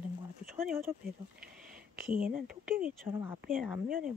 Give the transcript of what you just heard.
거야. 또 천이 허접해서. 귀에는 토끼귀처럼 앞면에.